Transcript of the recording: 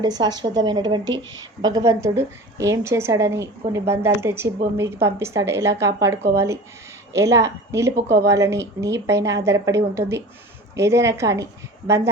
శాశ్వతమైనటువంటి భగవంతుడు ఏం చేశాడని కొన్ని బంధాలు తెచ్చి భూమికి పంపిస్తాడు. ఎలా కాపాడుకోవాలి, ఎలా నిలుపుకోవాలని నీ పైన ఆధారపడి ఉంటుంది. ఏదైనా కానీ బంధాన్ని.